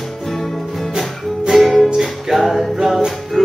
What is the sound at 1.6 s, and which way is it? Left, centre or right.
Music, centre.